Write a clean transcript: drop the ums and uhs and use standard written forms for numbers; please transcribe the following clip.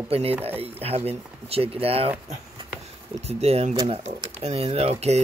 Open it. I haven't checked it out. But today I'm gonna open it. Okay,